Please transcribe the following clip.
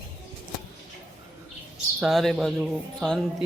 ચારે બાજુ શાંતિ.